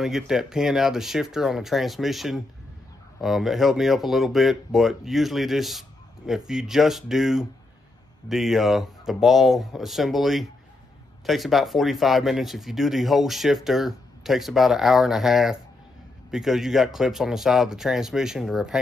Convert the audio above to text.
Get that pin out of the shifter on the transmission. That helped me up a little bit, but usually this, if you just do the ball assembly, takes about 45 minutes. If you do the whole shifter, takes about an hour and a half because you got clips on the side of the transmission to